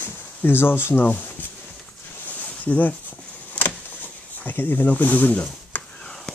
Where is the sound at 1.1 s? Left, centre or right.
Left.